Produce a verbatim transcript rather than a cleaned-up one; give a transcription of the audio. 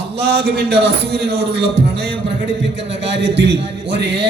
അള്ളാഹുവിന്റെ റസൂലിനോടുള്ള പ്രണയം പ്രകടിപ്പിക്കുന്ന കാര്യത്തിൽ ഒരേ.